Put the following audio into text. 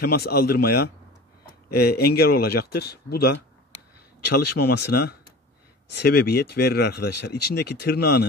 Temas aldırmaya engel olacaktır. Bu da çalışmamasına sebebiyet verir arkadaşlar. İçindeki tırnağını